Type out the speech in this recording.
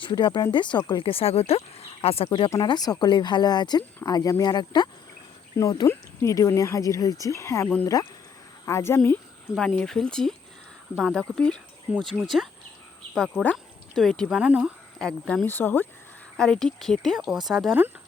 আপনাদের সকলকে স্বাগত। আশা করি আপনারা সকলেই ভালো আছেন। আজ আমি আর একটা নতুন ভিডিও নিয়ে হাজির হয়েছি। হ্যাঁ বন্ধুরা, আজ আমি বানিয়ে ফেলছি বাঁধাকপির মুচমুচে পাকোড়া। তো এটি বানানো একদমই সহজ আর এটি খেতে অসাধারণ।